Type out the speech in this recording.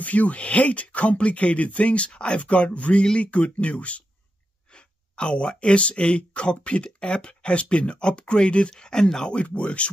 If you hate complicated things, I've got really good news. Our SACockpit app has been upgraded and now it works